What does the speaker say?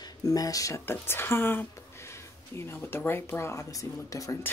Mesh at the top. You know, with the right bra, obviously will look different.